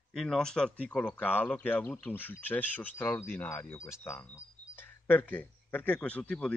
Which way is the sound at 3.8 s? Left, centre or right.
Left.